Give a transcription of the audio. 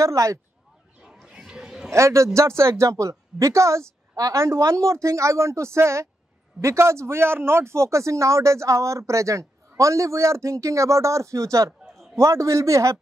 Life. And just example, because and one more thing I want to say, because we are not focusing nowadays our present, only we are thinking about our future, what will be happen.